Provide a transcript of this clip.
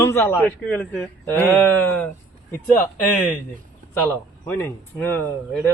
চালাক। শেষ করে ফেলেছে। হ্যাঁ, ইচ্ছা এই যে চালাও। হয় নাই? হ্যাঁ, এটা।